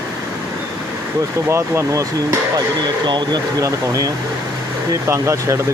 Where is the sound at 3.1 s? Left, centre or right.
Right.